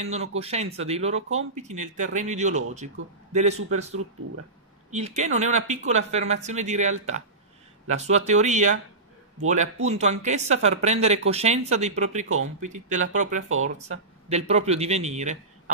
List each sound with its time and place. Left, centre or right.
0.0 s speech: centre
3.0 s a man's voice: right
3.3 s speech: centre